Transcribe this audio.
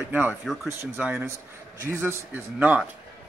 Right now, if you're a Christian Zionist, Jesus is not